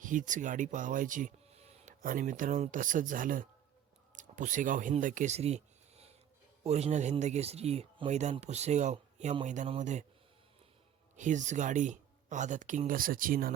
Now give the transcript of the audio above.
हीच गाडी पळवायची. आणि मित्रांनो, तसंच झालं. पुसेगाव हिंद केसरी, ओरिजिनल हिंद केसरी मैदान पुसेगाव या मैदानामध्ये हीच गाडी आदत किंग सचिन.